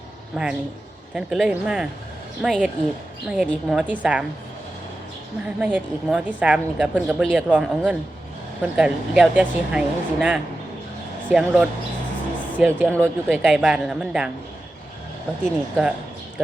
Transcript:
บาดนี้ฉันก็เลยมาเฮ็ดอีก มาเฮ็ดอีกหมอที่สาม มาเฮ็ดอีกหมอที่สามนี่ก็เพิ่นก็บ่เรียกร้องเอาเงิน เพิ่นก็แล้วแต่สิให้จั่งซี้นะ เสียงรถอยู่ใกล้ๆบ้านล่ะมันดัง บัดทีนี้ก็